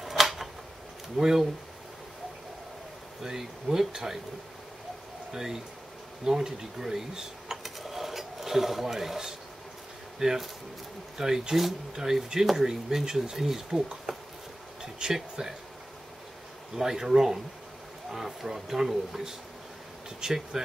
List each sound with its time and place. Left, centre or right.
0.0 s a sound: centre
1.1 s speech: centre
3.2 s speech: centre
5.3 s speech: centre
7.6 s dishes: centre
10.1 s speech: centre
14.8 s a sound: centre
15.4 s speech: right
16.7 s speech: centre